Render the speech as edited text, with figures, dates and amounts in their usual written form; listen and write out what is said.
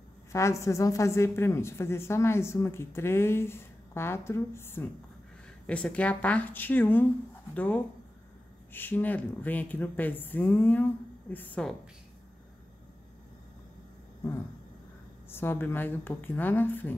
Vocês vão fazer pra mim. Deixa eu fazer só mais uma aqui. 3, 4, 5. Essa aqui é a parte 1 do chinelinho. Vem aqui no pezinho e sobe. Ó, sobe mais um pouquinho lá na frente.